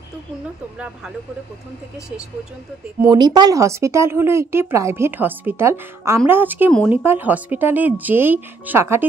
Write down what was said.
গুরুত্বপূর্ণ, তোমরা ভালো করে প্রথম থেকে শেষ পর্যন্ত দেখো। মণিপাল হসপিটাল হলো একটি প্রাইভেট হসপিটাল। আমরা আজকে মণিপাল হসপিটালে যেই শাখাটি